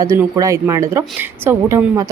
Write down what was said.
ಕೂಡ ಇದು ಮಾಡಿದ್ರು. ಸೊ ಊಟವನ್ನು ಮಾತ್ರ.